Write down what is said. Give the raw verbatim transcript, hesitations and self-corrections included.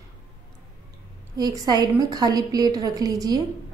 एक साइड में खाली प्लेट रख लीजिए।